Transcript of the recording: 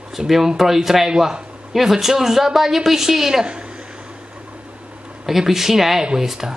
Abbiamo un po' di tregua. Io mi faccio un bagno in piscina. Ma che piscina è questa?